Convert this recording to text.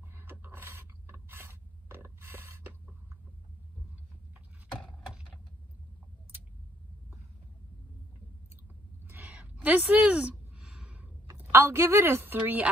This is, I'll give it a 3.